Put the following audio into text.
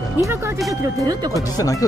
280キロ出るってこと？これ実際何キロ？